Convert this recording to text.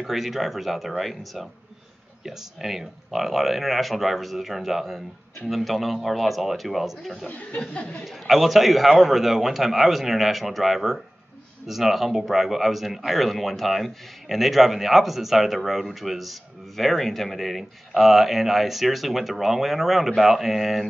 Crazy drivers out there, right? And so, yes. Anyway, a lot of international drivers, as it turns out, and some of them don't know our laws all that too well, as it turns out. I will tell you, however, though, one time I was an international driver. This is not a humble brag, but I was in Ireland one time, and they drive on the opposite side of the road, which was very intimidating. And I seriously went the wrong way on a roundabout and